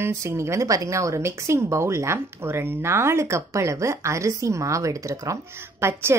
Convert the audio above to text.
இன்னைக்கு வந்து பார்த்தீங்கன்னா ஒரு மிக்சிங் பவுலில் ஒரு 4 கப் அளவு அரிசி மாவு எடுத்துருக்கிறோம். பச்சை.